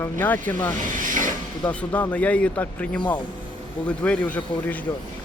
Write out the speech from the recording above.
Вмятина, туди-сюди, але я її так приймав. Були двері вже повреждені.